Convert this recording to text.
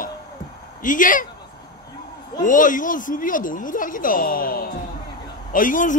이게? 와, 이건 수비가 너무 사기다. 아, 이건.